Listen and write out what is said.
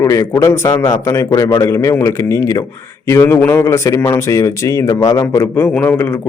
உங்களுடைய குடல் சார்ந்த அத்தனை குறைபாடுகளுமே உங்களுக்கு நீங்கிடும். இது வந்து உணவுகளை செரிமானம் செய்ய வச்சு இந்த பாதாம் பருப்பு உணவுகள்.